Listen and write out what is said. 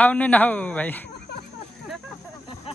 आउनु न हौ भाइ।